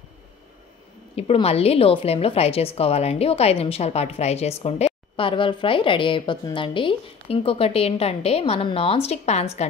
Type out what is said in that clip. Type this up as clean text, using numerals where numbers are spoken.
ఇప్పుడు మళ్ళీ లో ఫ్లేమ్లో ఫ్రై చేసుకోవాలండి. ఒక 5 నిమిషాల పాటు ఫ్రై చేసుకుంటే పర్వల్ ఫ్రై రెడీ అయిపోతుందండి. ఇంకొకటి ఏంటంటే మనం non stick fans కంటే